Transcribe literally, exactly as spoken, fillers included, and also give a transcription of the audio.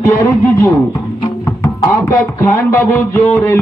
तिवारी जी जी आपका खान बाबू जो।